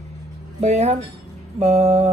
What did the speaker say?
BH.